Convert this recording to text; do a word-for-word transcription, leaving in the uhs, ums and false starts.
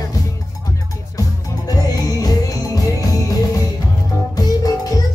Cheese on their pizza with a little. Hey, hey, hey, hey. Baby, can't